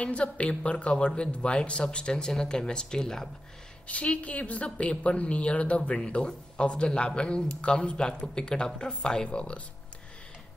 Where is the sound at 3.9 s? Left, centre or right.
Left.